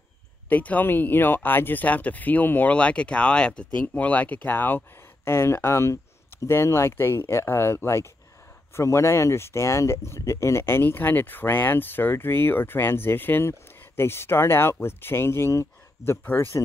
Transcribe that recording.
They tell me, you know, I just have to feel more like a cow. I have to think more like a cow. And then, like, they, like, from what I understand, in any kind of trans surgery or transition, they start out with changing the person.